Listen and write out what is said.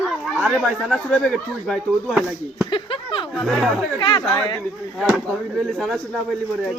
আরে ভাই, সানাসুর বেগে ঠুস ভাই, তো দুহাই লাগি। হ্যাঁ, কবি মেলে সানাসুর না পাইলি পরে।